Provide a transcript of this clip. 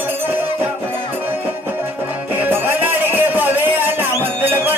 మొగలాడికి పోవే నా ముద్దుల.